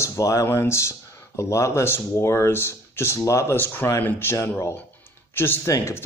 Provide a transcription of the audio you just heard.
Violence, a lot less wars, just a lot less crime in general. Just think, if